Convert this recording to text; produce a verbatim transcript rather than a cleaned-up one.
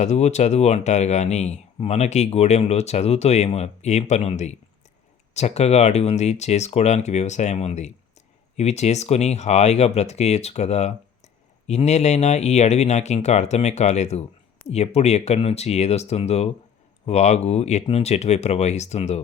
చదువు చదువు అంటారు కానీ మనకి గూడెంలో చదువుతో ఏమో ఏం పని ఉంది? చక్కగా అడవి ఉంది, చేసుకోవడానికి వ్యవసాయం ఉంది. ఇవి చేసుకొని హాయిగా బ్రతికేయచ్చు కదా. ఇన్నేళ్ళైనా ఈ అడవి నాకింకా అర్థమే కాలేదు. ఎప్పుడు ఎక్కడి నుంచి ఏదొస్తుందో, వాగు ఎటునుంచి ఎటువైపు ప్రవహిస్తుందో.